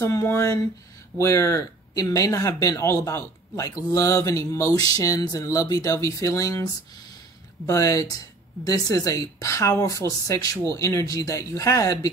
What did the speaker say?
Someone where it may not have been all about like love and emotions and lovey-dovey feelings, but this is a powerful sexual energy that you had.